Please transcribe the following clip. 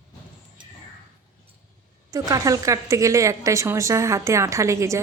তো কাঁঠাল কাটতে গেলে একটাই সমস্যা হয়, হাতে আঠা লেগে যায়।